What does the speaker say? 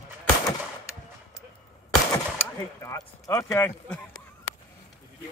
I hate dots. Okay.